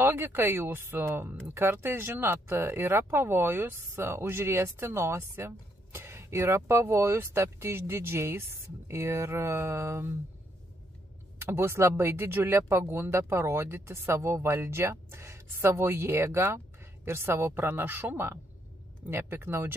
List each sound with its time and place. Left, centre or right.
0.0 s speech: right
11.3 s speech: right